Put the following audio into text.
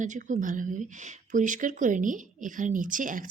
খুব ভালোভাবে পরিষ্কার করে নিয়ে এখানে নিচ্ছি এক।